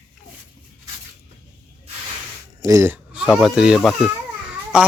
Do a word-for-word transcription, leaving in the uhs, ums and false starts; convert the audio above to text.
এই যে সবাই ইয়ে বাতি।